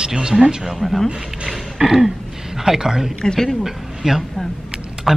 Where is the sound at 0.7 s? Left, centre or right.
Centre.